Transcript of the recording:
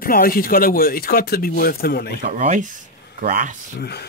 Price, it's got to work. It's got to be worth the money. We've got rice, grass.